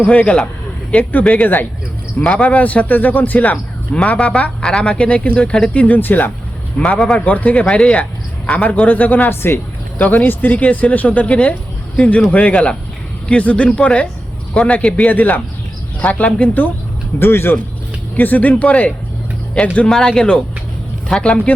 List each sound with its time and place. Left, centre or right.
0.0 s speech: centre
6.9 s speech: centre
7.2 s speech: centre
17.2 s speech: left; by 21.5 s centre